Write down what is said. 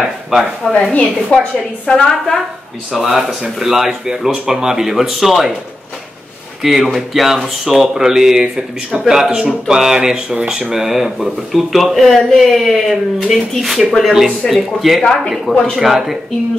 Vai. Vabbè, niente, qua c'è l'insalata. L'insalata, sempre l'iceberg, lo spalmabile Valsoi, che lo mettiamo sopra le fette biscottate, sul pane, insieme un po' dappertutto. Le lenticchie, quelle rosse, le corticate, che cuociono in un